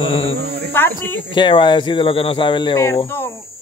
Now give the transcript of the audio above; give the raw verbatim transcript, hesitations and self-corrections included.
Papi. ¿Qué va a decir de lo que no sabe Leo? Perdón.